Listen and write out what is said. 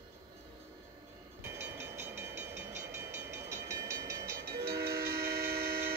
(no speech)